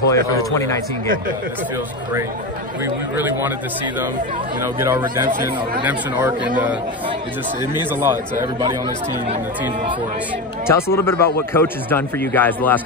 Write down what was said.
Jolla for the 2019 game? Yeah, this feels great. We really wanted to see them, you know, get our redemption arc, and it means a lot to everybody on this team and the teams before us. Tell us a little bit about what Coach has done for you guys the last